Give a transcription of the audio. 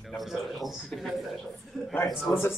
No socials. No socials. All right, so let's just.